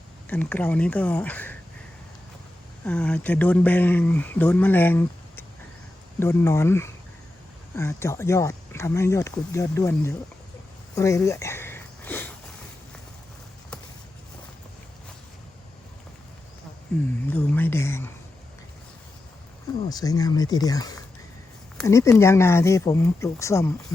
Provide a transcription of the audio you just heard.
กันเกลานี้ก็ จะโดนแบงโดนแมลง โดนหนอน เจาะยอดทำให้ยอดกุดยอดด้วนอยู่ เรื่อยๆ ดูไม้แดง สวยงามเลยทีเดียว อันนี้เป็นยางนาที่ผมปลูกซ่อม